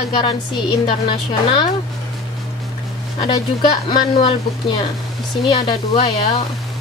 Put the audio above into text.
Garansi internasional. Ada juga manual booknya. Di sini ada dua ya.